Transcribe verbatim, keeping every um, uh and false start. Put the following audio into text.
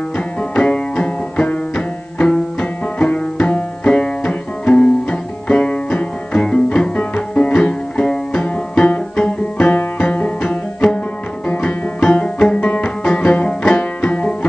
(no speech)